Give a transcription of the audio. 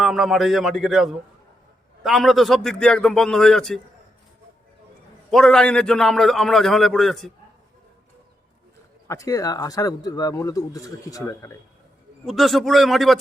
আমরা মাঠে গিয়ে মাটি কেটে আসবো। তা আমরা তো সব দিক দিয়ে একদম বন্ধ হয়ে যাচ্ছি। পরের আইনের জন্য আমরা ঝামেলায় পড়ে যাচ্ছি। আজকে আসার মূলত উদ্দেশ্যটা কী ছিল এখানে? উদ্দেশ্য পুরো মাটি পাচ্ছি।